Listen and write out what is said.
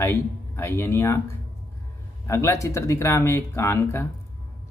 आई, आई यानी आँख। अगला चित्र दिख रहा है हमें एक कान का।